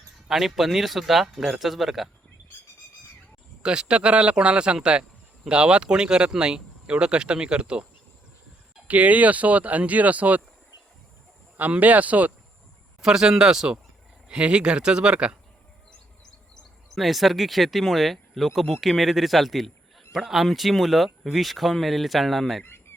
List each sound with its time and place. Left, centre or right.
0.3 s speech: centre
3.6 s speech: centre
8.9 s speech: right
11.5 s speech: right
13.0 s speech: centre
16.9 s speech: centre
22.6 s chicken: left